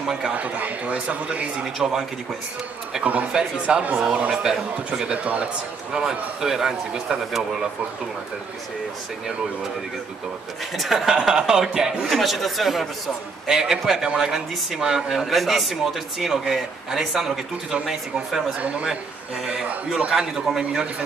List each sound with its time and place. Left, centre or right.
0.0 s a man's voice: centre
0.3 s speech: right; by 2.0 s centre
3.0 s speech: right
3.3 s speech: centre
5.9 s speech: centre
10.8 s speech: centre
20.1 s speech: centre